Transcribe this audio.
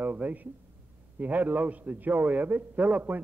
Salvation. He had lost the joy of it. Philip went